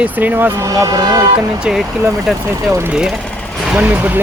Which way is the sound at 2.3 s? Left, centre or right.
Centre.